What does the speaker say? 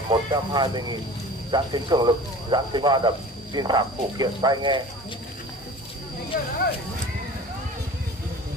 120.000, dán kính cường lực, dán kính va đập, pin sạc, phụ kiện tai nghe.